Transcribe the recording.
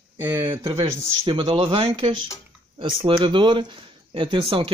É através do sistema de alavancas, acelerador. Atenção que